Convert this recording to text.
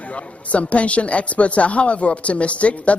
Some pension experts are, however, optimistic that